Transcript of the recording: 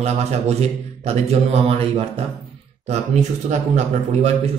ভাষা বোঝে, তাদের জন্য আমার এই বার্তা। তো আপনি সুস্থ থাকুন, আপনার পরিবারকে।